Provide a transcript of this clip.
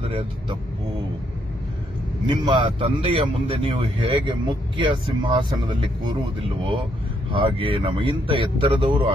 ಅದು ತಪ್ಪು. ನಿಮ್ಮ ತಂದೆಯ ಮುಂದೆ ನೀವು ಹೇಗೆ ಮುಖ್ಯ ಸಿಂಹಾಸನದಲ್ಲಿ ಕೂರುವುದಿಲ್ಲವೋ ಹಾಗೆ ನಮಗಿಂತ ಎತ್ತರದವರು.